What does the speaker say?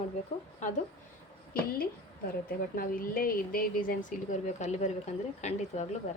ಮಾಡಬೇಕು, ಅದು ಇಲ್ಲಿ ಬರುತ್ತೆ. ಬಟ್ ನಾವು ಇಲ್ಲೇ ಇದೇ ಡಿಸೈನ್ಸ್ ಇಲ್ಲಿ ಬರಬೇಕು, ಅಲ್ಲಿ ಬರಬೇಕಂದ್ರೆ ಖಂಡಿತವಾಗ್ಲೂ ಬರಲ್ಲ.